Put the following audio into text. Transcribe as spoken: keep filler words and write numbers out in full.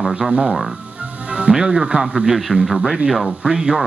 Or more. Mail your contribution to Radio Free Europe.